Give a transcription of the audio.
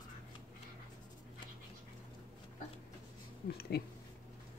Sí.